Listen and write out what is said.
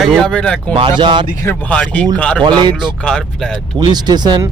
যাবে না বাজার, দিকের বাড়ি, school, college, car flat, police station.